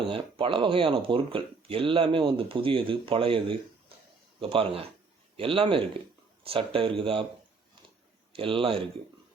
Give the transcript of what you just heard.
பல வகையான பொருட்கள் எல்லாமே வந்து புதியது பழையது. இங்கே பாருங்கள், எல்லாமே இருக்குது. சட்டை இருக்குதா, எல்லாம் இருக்குது.